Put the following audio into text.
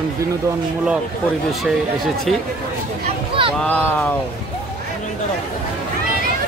বিনোদনমূলক পরিবেশে এসেছি। ওয়াও।